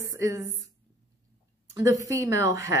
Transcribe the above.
This is the female head.